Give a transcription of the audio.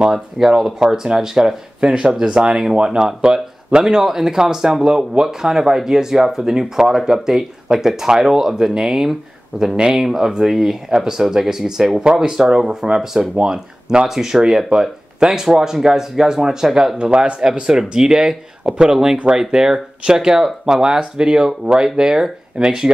Month. I got all the parts and I just got to finish up designing and whatnot. But let me know in the comments down below what kind of ideas you have for the new product update, like the title of the name or the name of the episodes, I guess you could say. We'll probably start over from episode 1. Not too sure yet, but thanks for watching, guys. If you guys want to check out the last episode of D-Day, I'll put a link right there. Check out my last video right there, and make sure you